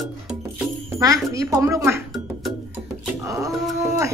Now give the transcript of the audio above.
มาหวีผมลูกมา โอ้ย